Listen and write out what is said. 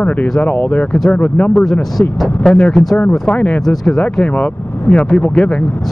Fraternities at all. They're concerned with numbers in a seat, and they're concerned with finances because that came up, you know, people giving.